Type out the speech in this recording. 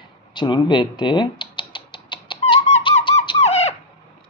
चुलबुल बेटे।